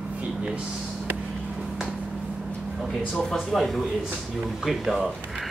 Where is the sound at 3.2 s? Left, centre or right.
Centre.